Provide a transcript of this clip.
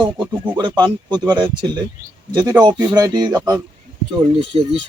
কতটুকু করে পান প্রতিবারে ছিললে, যেহেতু এটা ওপি ভ্যারাইটি আপনার? 40 কেজি।